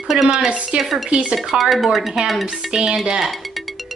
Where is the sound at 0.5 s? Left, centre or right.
Right.